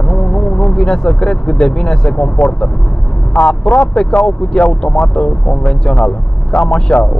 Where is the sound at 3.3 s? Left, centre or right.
Centre.